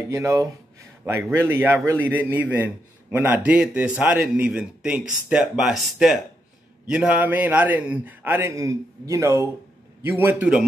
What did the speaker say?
You know, like really, I really didn't even, when I did this, I didn't even think step by step. You know what I mean? I didn't, you know, you went through the